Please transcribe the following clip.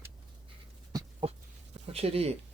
확실히.